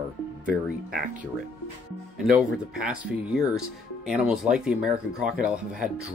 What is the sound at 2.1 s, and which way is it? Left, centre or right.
Speech, centre.